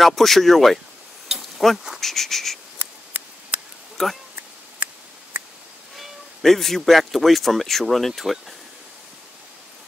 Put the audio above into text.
I'll push her your way. Go on. Shh, shh, shh. Go on. Maybe if you backed away from it, she'll run into it.